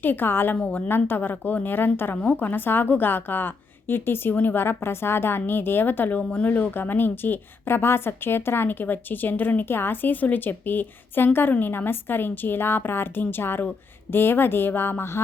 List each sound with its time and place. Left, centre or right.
0.0 s a woman's voice: left
0.5 s a woman's voice: left
0.9 s a woman's voice: left